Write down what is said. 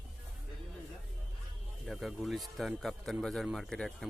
ঢাকা গুলিস্তান কাপ্তান বাজার মার্কেট 1 নম্বর।